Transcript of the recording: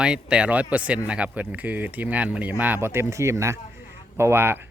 แต่100%นะครับเพิ่นคือทีมงานมื้อนี้มาบ่เต็มทีมนะ เพราะว่า